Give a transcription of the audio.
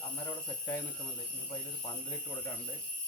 അന്നേരം അവിടെ സെറ്റായി നിൽക്കുന്നുണ്ട്. ഇനിയിപ്പോൾ അതിലൊരു പന്തലിട്ട് കൊടുക്കാനുണ്ട്.